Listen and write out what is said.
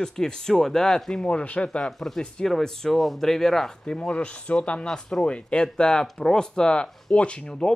Все, да, ты можешь это протестировать все в драйверах, ты можешь все там настроить. Это просто очень удобно.